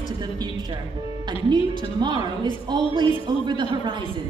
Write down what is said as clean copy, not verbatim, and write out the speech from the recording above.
To the future. A new tomorrow is always over the horizon.